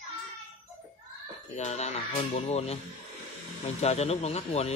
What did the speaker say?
Bây giờ đang là hơn 4V nhé. Mình chờ cho lúc nó ngắt nguồn.